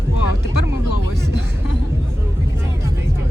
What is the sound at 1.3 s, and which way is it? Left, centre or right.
Music, right.